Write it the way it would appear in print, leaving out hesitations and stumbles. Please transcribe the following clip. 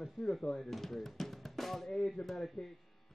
Pharmaceutical industry called Age of Medication.